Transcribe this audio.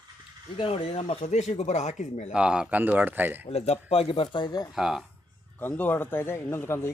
ಈಗ ನೋಡಿ, ನಮ್ಮ ಸ್ವದೇಶಿ ಗೊಬ್ಬರ ಹಾಕಿದ ಮೇಲೆ ಹಾಂ ಹಾಂ ಕಂದು ಹೊರಡ್ತಾ ಇದೆ. ಒಳ್ಳೆ ದಪ್ಪಾಗಿ ಬರ್ತಾ ಇದೆ. ಕಂದು ಹೊರಡ್ತಾ ಇದೆ. ಇನ್ನೊಂದು ಕಂದು.